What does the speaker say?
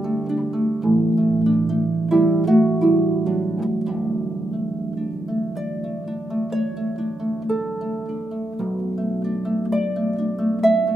(no speech)